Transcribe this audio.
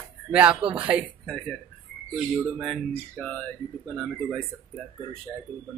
मैं आपको भाई। तो यूडो मैन का यूट्यूब का नाम है, तो गाइस सब्सक्राइब करो, शेयर करो।